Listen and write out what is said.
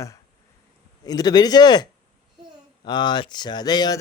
ইঁদুরটা বেরিয়েছে? আচ্ছা, দেখ।